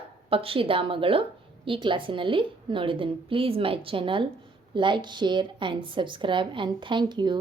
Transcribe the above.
ಪಕ್ಷಿಧಾಮಗಳು ಈ ಕ್ಲಾಸಿನಲ್ಲಿ ನೋಡಿದ್ದೀನಿ. Please my channel like, share and subscribe and thank you.